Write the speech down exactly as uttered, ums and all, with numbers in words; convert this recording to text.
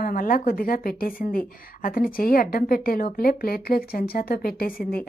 ఆమె మళ్ళా కొద్దిగా పెట్టేసింది. అతని చెయ్యి అడ్డం పెట్టే లోపలే ప్లేట్లోకి చెంచాతో పెట్టేసింది.